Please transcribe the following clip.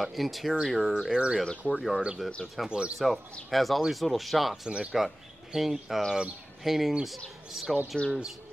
Interior area, the courtyard of the temple itself, has all these little shops, and they've got paintings, sculptures.